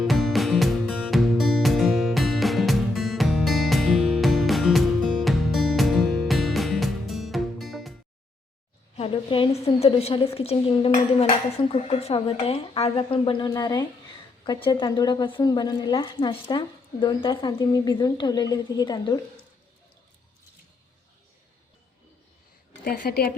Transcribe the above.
Hello friends, तुमचं ऋषालीज kitchen किंगडममध्ये मनापासून खूप खूप स्वागत आहे. आज आपण बनवणार आहे कच्च्या तांदूळापासून बनवलेला नाश्ता. 2 तास आधी मी भिजवून ठेवलेले होते हे तांदूळ. त्यासाठी.